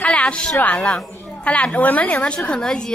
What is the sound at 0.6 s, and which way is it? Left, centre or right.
A woman's voice, centre.